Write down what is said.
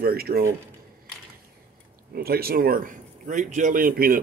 Very strong. We'll take some of our grape jelly and peanut.